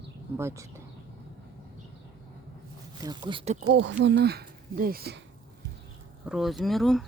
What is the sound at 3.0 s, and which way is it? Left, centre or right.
Speech, centre.